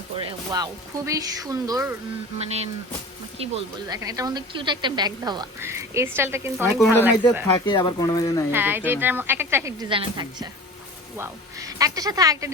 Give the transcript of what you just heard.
করে। ওয়াও, খুবই সুন্দর। মানে কি বলবো, দেখেন এটার মধ্যে কিউট একটা ব্যাগ দেওয়া। এই স্টাইলটা কিন্তু অনেক ভালো কোনোটার মধ্যে লাগছে। থাকে, আবার কোনোটার মধ্যে নাই। হ্যাঁ, এই যে এটার এক একটা এক এক ডিজাইনে থাকছে। ওয়াও, একটার সাথে আরেকটা।